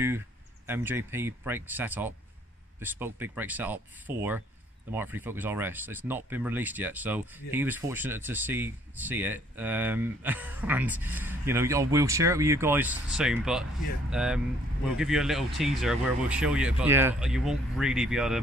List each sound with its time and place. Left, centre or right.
0.7 s speech: centre